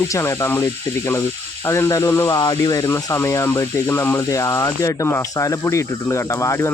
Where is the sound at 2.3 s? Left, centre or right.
Left.